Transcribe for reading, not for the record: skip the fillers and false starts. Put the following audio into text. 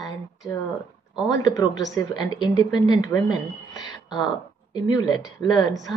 And all the progressive and independent women emulate, learn.